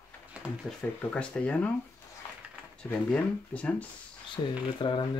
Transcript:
En perfecto castellano. ¿Se ven bien, Vicens? Sí, letra grande.